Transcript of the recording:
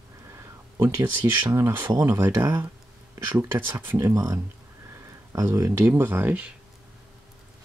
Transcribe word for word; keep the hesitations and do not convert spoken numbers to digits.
Und jetzt die Stange nach vorne, weil da schlug der Zapfen immer an. Also in dem Bereich.